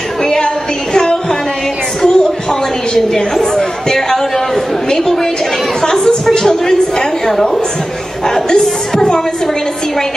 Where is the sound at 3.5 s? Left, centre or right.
Centre.